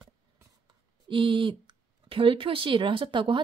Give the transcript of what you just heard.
이 별 표시를 하셨다고.